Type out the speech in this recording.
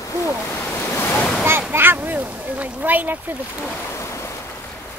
Pool. That room is like right next to the pool.